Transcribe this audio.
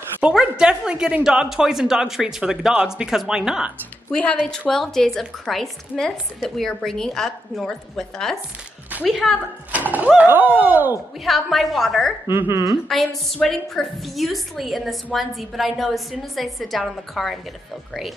But we're definitely getting dog toys and dog treats for the dogs because why not? We have a 12 Days of Christmas that we are bringing up north with us. We have, oh! We have my water. I am sweating profusely in this onesie, but I know as soon as I sit down in the car, I'm going to feel great.